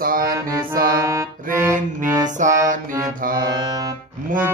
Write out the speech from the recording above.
सा नि सा रे नि सा नि धा।